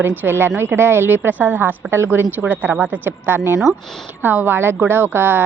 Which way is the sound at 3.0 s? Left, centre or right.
Right.